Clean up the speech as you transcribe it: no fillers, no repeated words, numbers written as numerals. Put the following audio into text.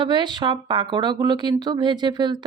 তবে সব পাকোড়াগুলো কিন্তু ভেজে ফেলতে।